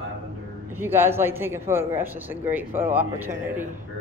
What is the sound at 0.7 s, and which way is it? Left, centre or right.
Speech, centre.